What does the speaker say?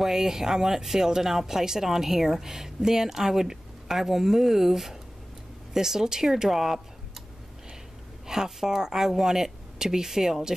Way I want it filled, and I'll place it on here. Then I will move this little teardrop how far I want it to be filled.